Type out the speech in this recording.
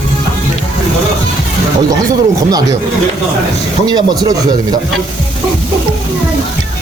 이거 한 손으로는 겁나 안 돼요. 형님이 한번 쓸어주셔야 됩니다.